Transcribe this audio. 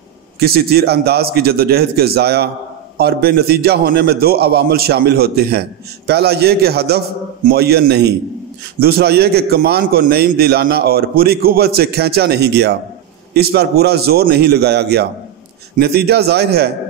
किसी तीर अंदाज की जदोजहद के ज़ाया और बेनतीजा होने में दो अवामिल शामिल होते हैं। पहला ये कि हदफ मुअय्यन नहीं, दूसरा ये कि कमान को नईम दिलाना और पूरी कुव्वत से खींचा नहीं गया, इस पर पूरा जोर नहीं लगाया गया। नतीजा ज़ाहिर है।